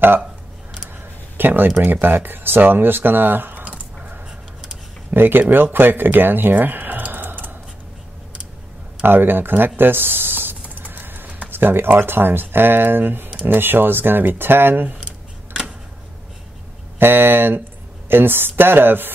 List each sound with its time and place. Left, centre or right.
1.4 s speech: right
3.6 s a sound: right
5.1 s speech: right
9.0 s speech: right
9.8 s typing: right
11.2 s a sound: right
11.5 s speech: right
17.0 s speech: right